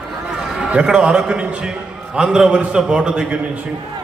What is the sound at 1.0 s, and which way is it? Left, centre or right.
A man's voice, right.